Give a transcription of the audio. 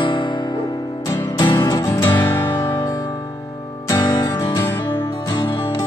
(no speech)